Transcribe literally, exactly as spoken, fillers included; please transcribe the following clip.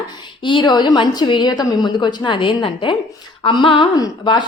ఈరోజు మంచి వీడియోతో మీ ముందుకు వచ్చిన అదేంటంటే, అమ్మ వాష్.